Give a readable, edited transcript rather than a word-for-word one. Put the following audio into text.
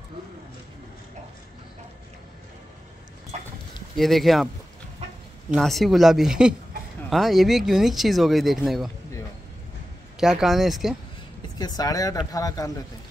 ये देखें आप, नासी गुलाबी। हाँ, ये भी एक यूनिक चीज़ हो गई देखने को। क्या कान है इसके? इसके 8.5 18 कान रहते हैं।